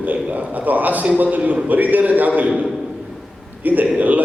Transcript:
ಇಲ್ಲ, ಅಥವಾ ಆ ಸಿನಿಮಾದಲ್ಲಿ ಇವ್ರು ಬರೀದೇ ಇರೋದು ಯಾವುದೂ ಇಲ್ಲ, ಇದೆ ಎಲ್ಲ.